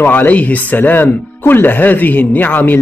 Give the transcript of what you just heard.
عليه السلام كل هذه النعم.